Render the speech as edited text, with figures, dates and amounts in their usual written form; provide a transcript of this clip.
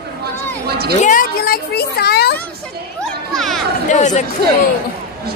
Good? You like freestyle? That was a cool.